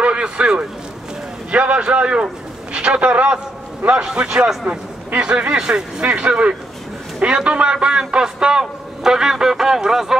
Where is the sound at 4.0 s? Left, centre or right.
Centre.